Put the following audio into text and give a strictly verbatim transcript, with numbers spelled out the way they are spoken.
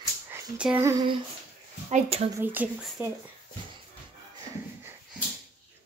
Just, I totally jinxed it.